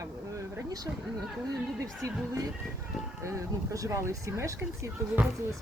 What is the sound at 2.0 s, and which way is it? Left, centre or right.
Speech, right.